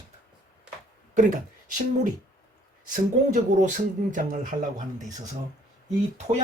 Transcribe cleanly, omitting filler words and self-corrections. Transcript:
그러니까 식물이 성공적으로 성장을 하려고 하는 데 있어서 이 토양.